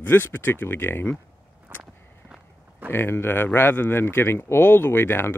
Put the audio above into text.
This particular game, and rather than getting all the way down to